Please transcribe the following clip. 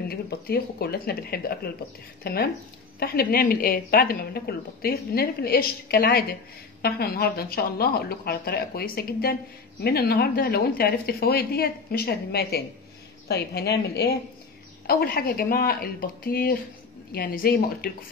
بنجيب البطيخ وكلتنا بنحب اكل البطيخ، تمام. فإحنا بنعمل إيه بعد ما بناكل البطيخ؟ بنرمي القشر كالعادة. فإحنا النهارده ان شاء الله هقول لكم على طريقه كويسة جدا من النهارده، لو انت عرفت الفوائد ديت مش هترميها تاني. طيب هنعمل إيه؟ أول حاجة يا جماعة، البطيخ يعني زي ما قلت لكم.